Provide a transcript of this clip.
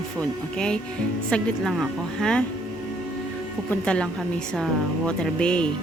Food, okay? Saglit lang ako, ha? Pupunta lang kami sa Water Bay.